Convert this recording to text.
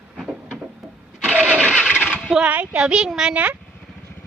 ว้ายอย่าวิ่งมานะ